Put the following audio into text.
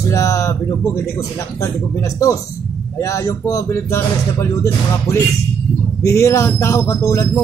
Sila binugbog, hindi ko sinaktan, hindi ko binastos. Kaya yun po ang bilib sa akin ng SWD, mga pulis. Bihira ang tao katulad mo.